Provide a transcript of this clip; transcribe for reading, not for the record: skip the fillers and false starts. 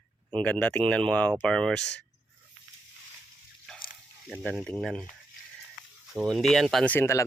Ang ganda tingnan, mga farmers. Ganda ng tingnan. So hindi yan pansin talaga.